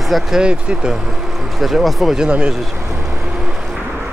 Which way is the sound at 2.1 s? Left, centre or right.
Centre.